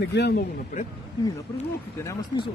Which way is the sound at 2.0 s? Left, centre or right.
Centre.